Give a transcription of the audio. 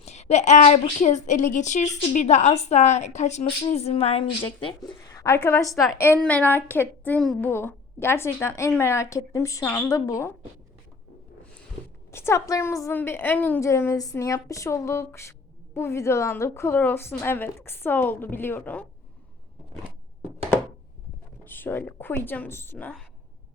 Ve eğer bu kez ele geçirirse bir daha asla kaçmasına izin vermeyecektir. Arkadaşlar, en merak ettiğim bu. Gerçekten en merak ettiğim şu anda bu. Kitaplarımızın bir ön incelemesini yapmış olduk. Bu videodan da bu kadar olsun. Evet, kısa oldu biliyorum. Şöyle koyacağım üstüne.